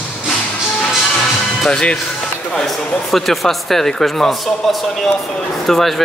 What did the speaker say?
Está giro? Puto, eu faço steady com as mãos. Só para a Sony Alpha. Tu vais ver.